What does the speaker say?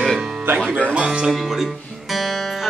Thank you very much. Thank you, Woody.